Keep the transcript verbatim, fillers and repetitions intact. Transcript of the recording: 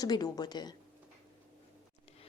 Собі любите.